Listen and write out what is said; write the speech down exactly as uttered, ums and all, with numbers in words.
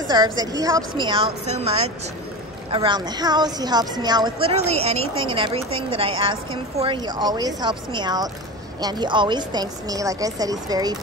Deserves it. He helps me out so much around the house. He helps me out with literally anything and everything that I ask him for. He always helps me out, and he always thanks me. Like I said, he's very